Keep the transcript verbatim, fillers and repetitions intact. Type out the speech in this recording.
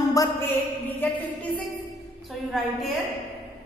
Number eight, we get fifty-six. So you write here.